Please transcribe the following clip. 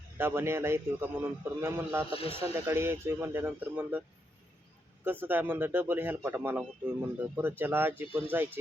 डबा न्यायला येतोय का म्हणून. पण मी म्हणलं आता मी संध्याकाळी यायचोय म्हणल्यानंतर म्हणलं कसं काय म्हणलं डबल हेलपाटा मला होतोय म्हणलं, परत त्याला आजी पण जायची.